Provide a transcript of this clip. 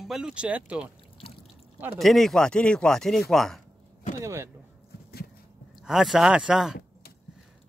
Un bel luccetto. Guarda. Tieni qua, tieni qua, tieni qua. Guarda che bello. Alza, alza.